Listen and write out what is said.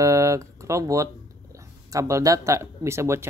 robot, kabel data bisa buat.